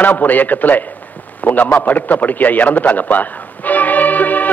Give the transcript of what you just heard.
போன இயக்கத்துல உங்க அம்மா படுத்த படுக்கையா இறந்துட்டாங்கப்பா.